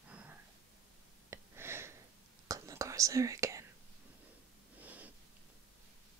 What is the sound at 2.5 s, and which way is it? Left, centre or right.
Whispering, centre.